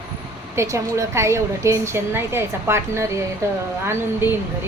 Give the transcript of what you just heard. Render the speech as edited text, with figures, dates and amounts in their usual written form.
त्याच्यामुळं काय एवढं टेन्शन नाही. त्याचा पार्टनर आहे तर आणून देईन घरी.